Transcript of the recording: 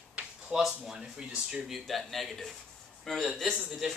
plus 1 if we distribute that negative. Remember that this is the difference.